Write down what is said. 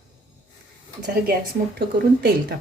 जरा गॅस मोठं करून तेल.